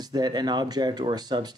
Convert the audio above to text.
That an object or a substance.